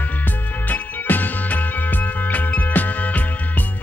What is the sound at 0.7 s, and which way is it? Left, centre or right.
Music, left.